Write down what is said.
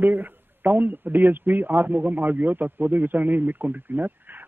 Down DSP Arumugam ஆகியோர் தற்போது விசாரணையை மேற்கொண்டிருக்கின்றனர்.